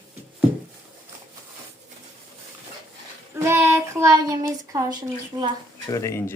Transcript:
Ve klavyemiz karşınızda. Şöyle ince.